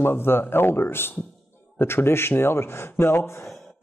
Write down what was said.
Of the elders, the tradition of the elders. No.